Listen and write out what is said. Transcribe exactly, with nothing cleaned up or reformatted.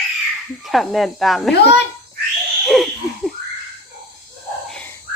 ฉันแน่นตามเลย หยุด